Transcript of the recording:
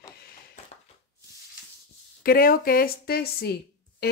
Creo que este sí.